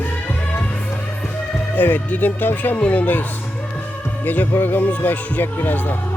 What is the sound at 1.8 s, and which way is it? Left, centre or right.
Speech, left.